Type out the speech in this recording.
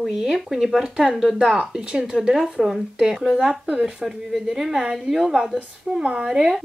Qui, quindi partendo dal centro della fronte, close up per farvi vedere meglio, vado a sfumare.